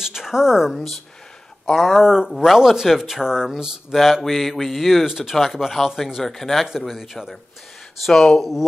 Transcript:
Terms are relative terms that we use to talk about how things are connected with each other. So